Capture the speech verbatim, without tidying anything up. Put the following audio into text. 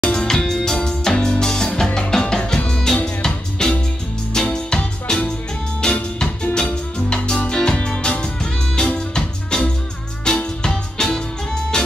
(no speech)